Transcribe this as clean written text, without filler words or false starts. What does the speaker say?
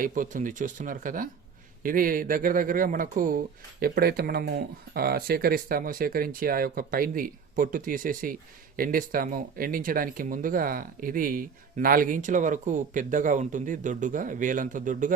అయిపోతుంది. చూస్తున్నారు కదా, ఇది దగ్గర దగ్గరగా మనకు ఎప్పుడైతే మనము సేకరిస్తామో, సేకరించి ఆ యొక్క పైంది పొట్టు తీసేసి ఎండిస్తామో, ఎండించడానికి ముందుగా ఇది 4 ఇంచుల వరకు పెద్దగా ఉంటుంది, దొడ్డుగా, వేలంత దొడ్డుగా.